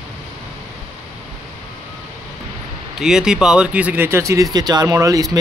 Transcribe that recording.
तो ये थी पावर की सिग्नेचर सीरीज़ के 4 मॉडल। इसमें।